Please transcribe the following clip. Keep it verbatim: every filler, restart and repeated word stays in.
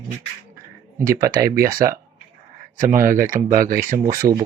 Hindi pa tayo bihasa sa mga ganitong bagay. Sumusubok.